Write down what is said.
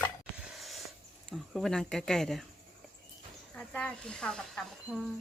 อ๋อคือว่านั่งใกล้ๆเด้อ อาจ้ากินข้าวกับตำบักหุ่ง